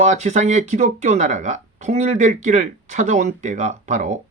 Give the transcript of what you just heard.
지상의 기독교 나라가 통일될 길을 찾아온 때가 바로